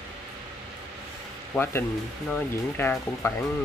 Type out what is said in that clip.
Quá trình nó diễn ra cũng khoảng.